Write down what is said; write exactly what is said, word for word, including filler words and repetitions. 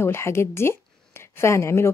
والحاجات دي، فهنعمله.